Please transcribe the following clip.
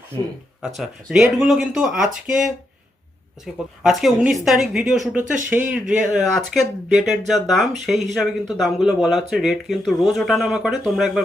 আচ্ছা, রেটগুলো কিন্তু আজকে 19 তারিখ ভিডিও শ্যুট হচ্ছে, সেই আজকের ডেটের যা দাম সেই হিসাবে কিন্তু দামগুলো বলা হচ্ছে। রেট কিন্তু রোজ ওঠানামা করে, তোমরা একবার।